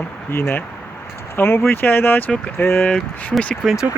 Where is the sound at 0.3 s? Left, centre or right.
Left.